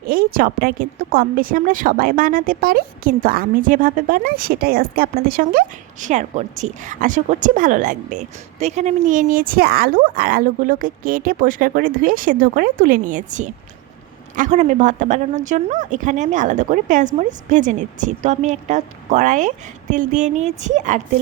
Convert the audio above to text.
এই চপটা কিন্তু কম বেশি আমরা সবাই বানাতে পারি, কিন্তু আমি যেভাবে বানাই সেটাই আজকে আপনাদের সঙ্গে শেয়ার করছি। আশা করছি ভালো লাগবে। তো এখানে আমি নিয়ে নিয়েছি আলু, আর আলুগুলোকে কেটে পরিষ্কার করে ধুয়ে সেদ্ধ করে তুলে নিয়েছি। এখন আমি ভর্তা বানানোর জন্য এখানে আমি আলাদা করে পেঁয়াজ মরিচ ভেজে নিচ্ছি। তো আমি একটা কড়াইয়ে তেল দিয়ে নিয়েছি, আর তেল